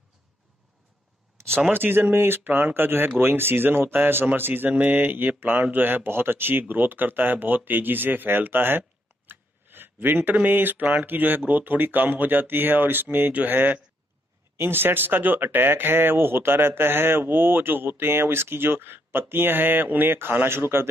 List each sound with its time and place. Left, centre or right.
1.7 s speech: right